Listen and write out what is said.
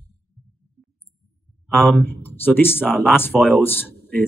So this last foils